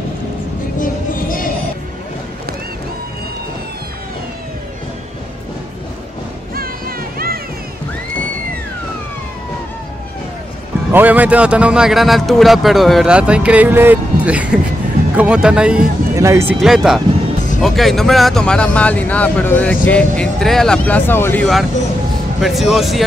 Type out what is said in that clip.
Obviamente no están a una gran altura, pero de verdad está increíble cómo están ahí en la bicicleta. Ok, no me la van a tomar a mal ni nada, pero desde que entré a la Plaza Bolívar percibo